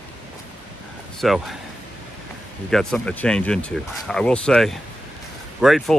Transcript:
So you got something to change into. I will say, grateful.